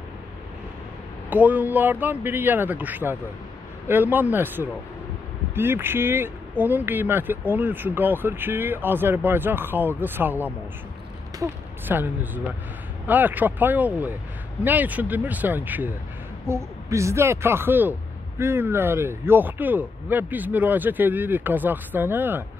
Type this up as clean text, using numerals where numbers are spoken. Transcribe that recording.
Qoyunlardan biri yenə də quşladı. Elman Nəsirov deyib ki, onun qiyməti onun üçün qalxır ki, Azərbaycan xalqı sağlam olsun. Bu sənin üzvə. Hə, köpək oğlu, nə üçün demirsən ki, bu bizdə taxıl bu günləri yoxdur və biz müraciət edirik Qazaxıstana.